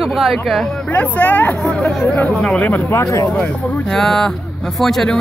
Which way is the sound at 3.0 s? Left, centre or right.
Left.